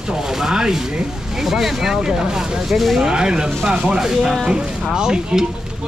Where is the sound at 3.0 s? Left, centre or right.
Centre.